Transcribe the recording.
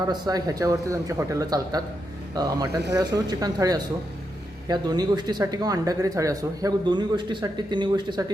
रस्सा ह्याच्यावरतीच आमच्या हॉटेलं चालतात. मटण थाळी असो, चिकन थाळी असो, ह्या दोन्ही गोष्टीसाठी किंवा अंडाकरी थाळी असो, ह्या दोन्ही गोष्टीसाठी, तिन्ही गोष्टीसाठी.